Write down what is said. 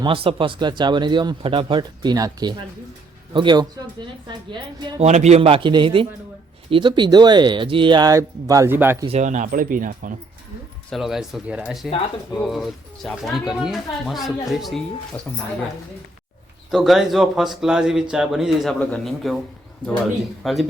મસ્ત first class ચા બની દો, આમ ફટાફટ પી નાખીએ. ઓકે, ઓને પીએમ બાકી નહીં હતી, એ તો પીધો હોય. હજી આ વાલજી બાકી છે અને આપણે પી નાખવાનું. ચલો ગાઈસ, તો ઘેર આવ્યા છે તો ચા પાણી કરીએ, મસ્ત ફ્રેશ થઈ જઈએ, પછી મળીએ. તો ગાઈસ, જો ફર્સ્ટ ક્લાસ એવી ચા બની જઈ છે આપણે ઘરની. એમ કેવું જો વાલજી, વાલજી.